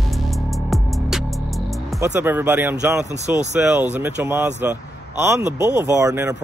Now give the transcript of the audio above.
What's up, everybody? I'm Jonathan Sewell Sales at Mitchell Mazda on the Boulevard in Enterprise.